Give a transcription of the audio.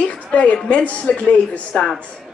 Dicht bij het menselijk leven staat.